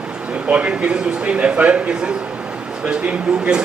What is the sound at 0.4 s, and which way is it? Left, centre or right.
Speech, right.